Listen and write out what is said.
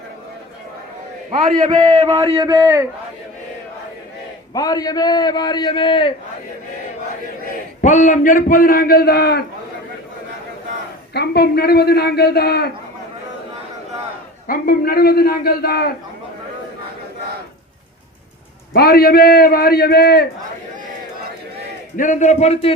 வாரியமே வாரியமே வாரியமே வாரியமே. பள்ளம் எடுப்பது நாங்கள் தான், கம்பம் நடுவது நாங்கள் தான், கம்பம் நடுவது நாங்கள் தான். வாரியமே வாரியமே, நிரந்தரப்படுத்தி.